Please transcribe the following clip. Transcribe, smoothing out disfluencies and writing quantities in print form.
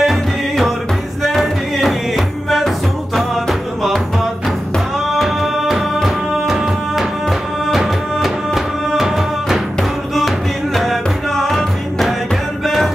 Ediyor bizleri Himmet Sultanım aman. Dur dur dinle biraz dinle gel.